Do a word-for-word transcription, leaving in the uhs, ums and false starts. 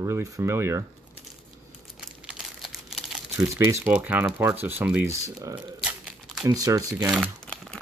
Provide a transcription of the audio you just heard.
Really familiar to its baseball counterparts of some of these uh, inserts again.